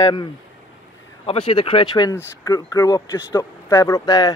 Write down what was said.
Obviously the Kray twins grew up just up further up there.